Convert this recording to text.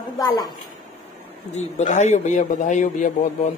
बाला। जी बधाई हो भैया, बधाई हो भैया, बहुत बहुत।